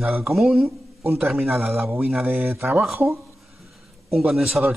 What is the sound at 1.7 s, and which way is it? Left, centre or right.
Speech, right.